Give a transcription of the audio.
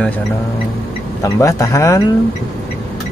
Sana. Tambah, tahan.